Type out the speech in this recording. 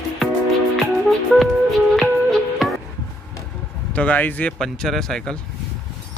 तो गाइस ये पंचर है साइकिल।